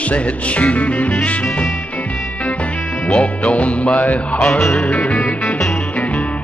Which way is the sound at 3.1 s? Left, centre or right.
Left.